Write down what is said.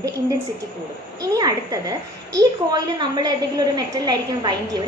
Intensity കൂടും. ഇനി അടുത്തത്, ഈ കോയിൽ നമ്മൾ ഏതെങ്കിലും ഒരു മെറ്റലിലായിരിക്കും വൈൻഡ് ചെയ്യുക.